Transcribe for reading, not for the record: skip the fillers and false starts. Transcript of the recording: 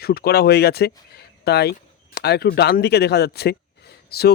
Shoot করা হয়ে গেছে, তাই আর একটু ডান দিকে দেখা যাচ্ছে। সো।